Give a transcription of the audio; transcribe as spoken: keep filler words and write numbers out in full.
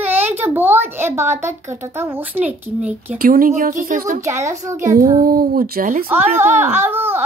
एक जो बहुत इबादत करता था, वो उसने की नहीं किया। क्यों नहीं किया उसने? वो जेलस हो गया था। वो जेलस हो गया था। और वो।